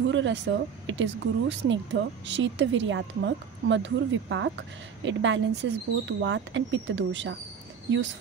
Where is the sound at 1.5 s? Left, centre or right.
Right.